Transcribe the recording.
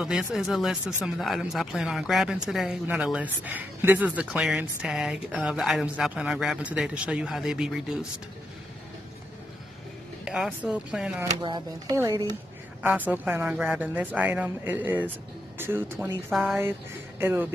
This is a list of some of the items I plan on grabbing today. Well, not a list. This is the clearance tag of the items that I plan on grabbing today to show you how they be reduced. I also plan on grabbing, hey lady, I also plan on grabbing this item. It is $2.25. It'll be